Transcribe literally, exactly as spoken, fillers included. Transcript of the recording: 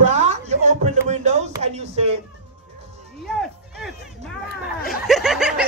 You open the windows and you say, Yes, it's mine.